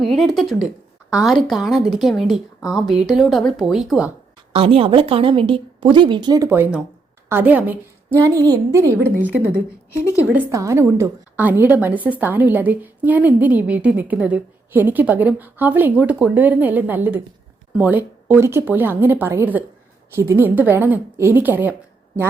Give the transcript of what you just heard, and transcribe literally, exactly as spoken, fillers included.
വീടെടുത്തിട്ടുണ്ട്. ആരും കാണാതിരിക്കാൻ വേണ്ടി ആ വീട്ടിലോട്ട് അവൾ പോയിക്കുവാ. അനി അവളെ കാണാൻ വേണ്ടി പുതിയ വീട്ടിലോട്ട് പോയെന്നോ? അതെ അമ്മേ, ഞാൻ ഇനി എന്തിനാ ഇവിടെ നിൽക്കുന്നത്? എനിക്കിവിടെ സ്ഥാനമുണ്ടോ? അനിയുടെ മനസ്സിൽ സ്ഥാനമില്ലാതെ ഞാൻ എന്തിനാ ഈ വീട്ടിൽ നിൽക്കുന്നത്? എനിക്ക് പകരം അവളെ ഇങ്ങോട്ട് കൊണ്ടുവരുന്നതല്ലേ നല്ലത്. മോളെ, ഒരിക്കൽ പോലും അങ്ങനെ പറയരുത്. ഇതിന് എന്ത് വേണമെന്ന് എനിക്കറിയാം. ഞാൻ.